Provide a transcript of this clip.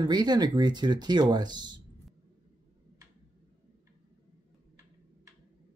Read and agree to the TOS.